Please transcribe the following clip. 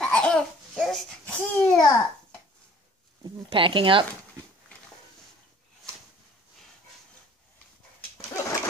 Just here. Packing up.